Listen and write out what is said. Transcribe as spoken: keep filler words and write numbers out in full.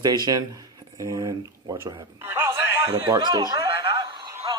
Station, and watch what happens. At a BART station.